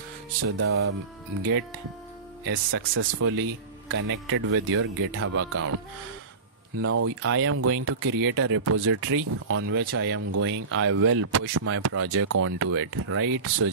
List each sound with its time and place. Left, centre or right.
0.4 s speech: right
2.4 s speech: right
6.8 s speech: right